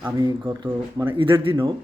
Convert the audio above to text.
আমি গত মানে ঈদের দিনও।